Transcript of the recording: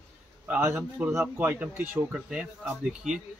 आज हम थोड़ा सा आपको आइटम की शो करते हैं, आप देखिए।